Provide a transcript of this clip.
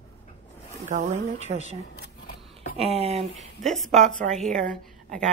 Goli Nutrition. And this box right here, I got.